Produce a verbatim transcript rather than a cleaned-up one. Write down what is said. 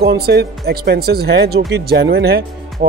कौन से एक्सपेंसेस हैं जो कि जेन्युइन है। और।